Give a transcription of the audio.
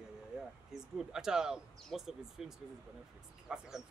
Yeah. He's good. Hata most of his films hizi ziko Netflix. African.